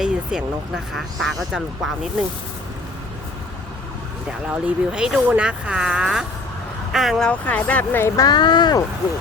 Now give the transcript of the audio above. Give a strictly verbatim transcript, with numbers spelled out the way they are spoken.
ได้ยินเสียงนกนะคะ ตาก็จะลุกวาวนิดนึง เดี๋ยวเรารีวิวให้ดูนะคะ อ่างเราขายแบบไหนบ้าง